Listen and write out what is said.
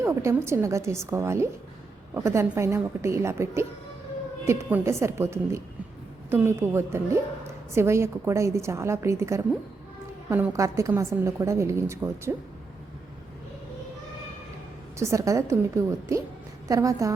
ఒకటేమో చిన్నగా చేసుకోవాలి. ఒకదానిపైన ఒకటి ఇలా పెట్టి తిప్పుకుంటే సరిపోతుంది. తుమ్మి పువ్వు ఒత్తండి. శివయ్యకు కూడా ఇది చాలా ప్రీతికరము. మనము కార్తీక మాసంలో కూడా వెలిగించుకోవచ్చు. చూసారు కదా తుమ్మి పువ్వు ఒత్తి. తర్వాత